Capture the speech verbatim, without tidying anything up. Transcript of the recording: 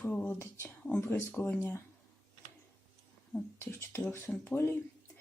Проводить обрискування цих чотирьох сенполій.